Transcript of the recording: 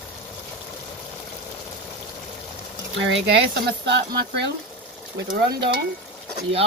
Alright guys, so my salt mackerel with rundown. You